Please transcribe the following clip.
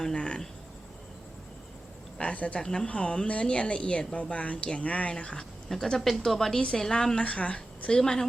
วนาน ปราศจากน้ำหอมเนื้อเนียนละเอียดเบาบางเกลี่ยง่ายนะคะ แล้วก็จะเป็นตัว body serum นะคะ ซื้อมาทั้ง